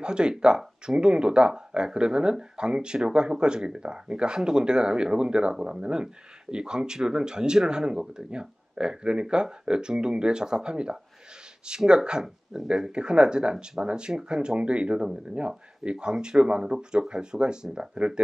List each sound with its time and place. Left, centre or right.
0.0 s speech: centre